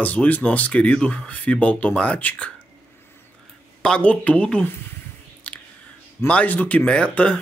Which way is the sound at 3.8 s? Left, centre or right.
Left.